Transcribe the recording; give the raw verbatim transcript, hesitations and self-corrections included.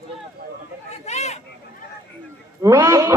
Lock.